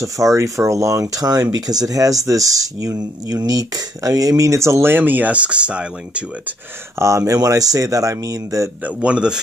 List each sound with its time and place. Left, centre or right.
0.0 s speech: right
4.9 s speech: right
7.0 s speech: right
7.4 s speech: right
8.8 s speech: centre